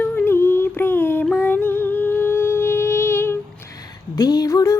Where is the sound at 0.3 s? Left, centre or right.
Left.